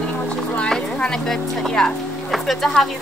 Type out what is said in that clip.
Which is why it's kind of good to, yeah, it's good to have you.